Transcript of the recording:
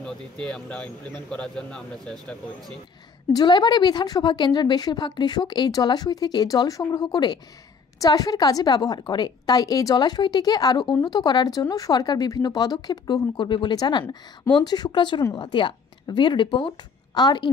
নদীতে আমরা ইমপ্লিমেন্ট করার জন্য আমরা চেষ্টা করছি। জোলাইবাড়ি বিধানসভা কেন্দ্রের বেশিরভাগ কৃষক এই জলাশয় থেকে জল সংগ্রহ করে চাষের কাজে ব্যবহার করে। তাই এই জলাশয়টিকে আরও উন্নত করার জন্য সরকার বিভিন্ন পদক্ষেপ গ্রহণ করবে বলে জানান মন্ত্রী শুক্লাচরণ নোয়াতিয়া। Bureau report, আর।